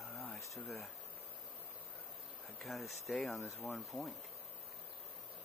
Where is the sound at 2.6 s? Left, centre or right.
Centre.